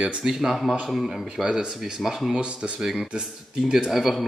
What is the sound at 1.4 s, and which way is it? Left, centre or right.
Speech, right.